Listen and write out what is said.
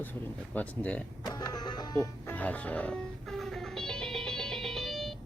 소리 날 것 같은데. 어, 맞아.